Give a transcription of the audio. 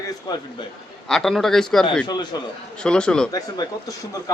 Square feet ভাই। 58 টাকা square feet. 16 16। 16 16। দেখছেন ভাই কত সুন্দর।